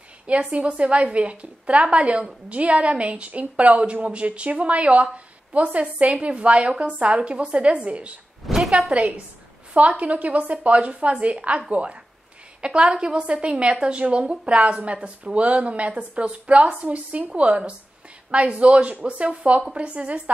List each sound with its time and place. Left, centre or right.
0.3 s a woman's voice: right
8.5 s a sound: centre
8.9 s a woman's voice: right